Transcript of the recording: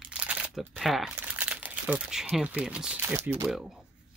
The path of champions, if you will.